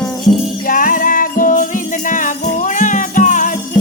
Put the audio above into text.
પ્યારા ગોવિંદના ગુણ ગાશું.